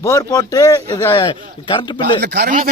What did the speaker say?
போர் போட்டு current bill.